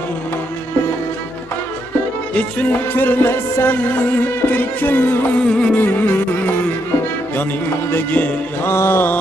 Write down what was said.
Nechun ko'rmaysan ko'rkim yoningdagi.